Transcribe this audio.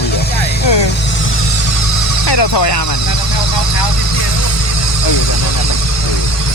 เออ ให้เราถอยหามัน เออ แต่นั่นน่ะมันคือ